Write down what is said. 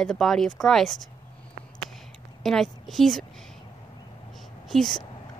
The body of Christ. And he's